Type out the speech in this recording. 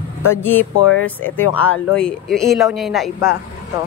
Ito G-force, ito yung alloy. Yung ilaw niya yung naiba. Ito.